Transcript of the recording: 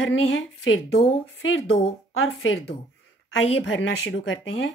भरने हैं, फिर 2, फिर 2 और फिर 2। आइए भरना शुरू करते हैं।